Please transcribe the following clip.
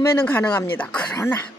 구매는 가능합니다. 그러나.